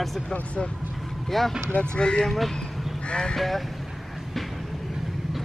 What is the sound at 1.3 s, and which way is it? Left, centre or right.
Speech, centre.